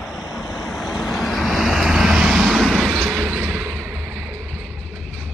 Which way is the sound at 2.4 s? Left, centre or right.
Centre.